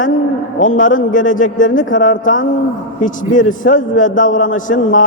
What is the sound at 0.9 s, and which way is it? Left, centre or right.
A man's voice, left.